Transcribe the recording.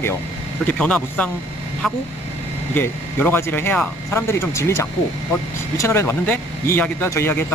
그렇게 변화무쌍하고 이게 여러 가지를 해야 사람들이 좀 질리지 않고 이 채널에 왔는데 이 이야기했다 저 이야기했다.